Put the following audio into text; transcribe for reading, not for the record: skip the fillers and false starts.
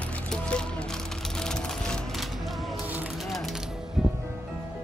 Xúc xích này. Nha.